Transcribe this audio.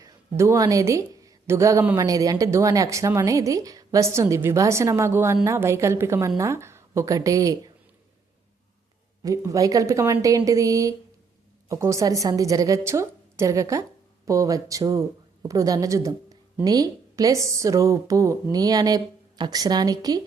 దు అనేది దుగాగమం అనేది అంటే దు అనే అక్షరం అనేది వస్తుంది. విభాషణమగు అన్న వైకల్పికమన్నా ఒకటే. వైకల్పికం అంటే ఏంటిది? ఒక్కోసారి సంధి జరగచ్చు, జరగక పోవచ్చు. ఇప్పుడు ఉదాహరణ చూద్దాం. నీ ప్లస్ రూపు, నీ అనే అక్షరానికి.